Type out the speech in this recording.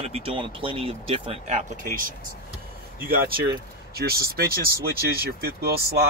To be doing plenty of different applications. You got your suspension switches, your fifth wheel slide.